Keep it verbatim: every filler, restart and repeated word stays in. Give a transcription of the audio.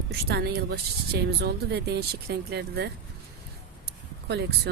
Üç tane yılbaşı çiçeğimiz oldu ve değişik renkleri de koleksiyon.